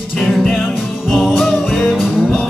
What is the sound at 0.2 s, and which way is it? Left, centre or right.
Music, centre.